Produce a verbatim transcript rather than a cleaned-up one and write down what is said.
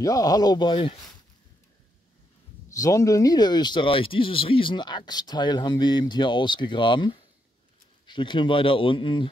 Ja, hallo bei Sondel Niederösterreich. Dieses riesen Axtteil haben wir eben hier ausgegraben. Stückchen weiter unten.